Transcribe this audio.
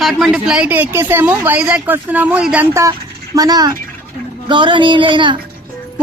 Kathmandu flight ఎక్కేసాము, Vizag వస్తున్నాము. ఇదంతా మన గౌరవనీయులైన.